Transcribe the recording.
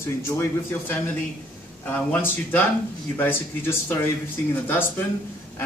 To enjoy with your family. Once you're done, you basically just throw everything in a dustbin.